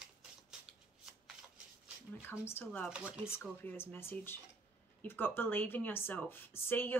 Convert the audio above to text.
When it comes to love, what is Scorpio's message? You've got believe in yourself. See